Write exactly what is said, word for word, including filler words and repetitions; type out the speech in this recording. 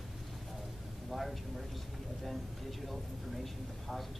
Uh, Large Emergency Event Digital Information Repository.